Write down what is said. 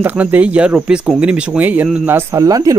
Daknade ia rupees gong 2 mesokenga, iano na·a salanti.